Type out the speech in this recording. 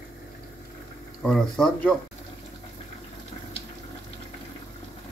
Ora assaggio.